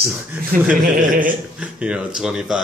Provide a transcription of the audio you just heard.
You know, 25.